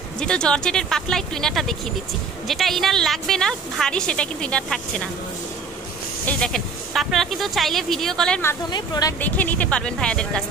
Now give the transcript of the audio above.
যেহেতু জর্জেটের পাতলা, একটু ইনারটা দেখিয়ে দিচ্ছি। যেটা ইনার লাগবে না ভারী, সেটা কিন্তু ইনার থাকছে না। এই দেখেন, আপনারা কিন্তু চাইলে ভিডিও কলের মাধ্যমে প্রোডাক্ট দেখে নিতে পারবেন ভাইয়াদের কাছ।